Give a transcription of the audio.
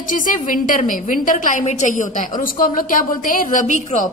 अच्छे से विंटर में, विंटर क्लाइमेट चाहिए होता है, और उसको हम लोग क्या बोलते हैं, रबी क्रॉप।